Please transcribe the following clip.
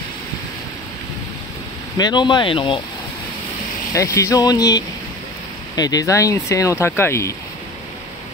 目の前の非常にデザイン性の高い。